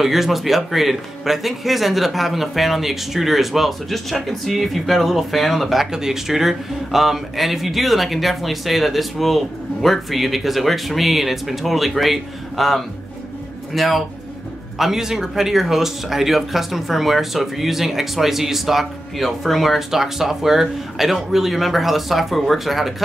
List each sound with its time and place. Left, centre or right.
0.0 s speech: centre
5.9 s speech: centre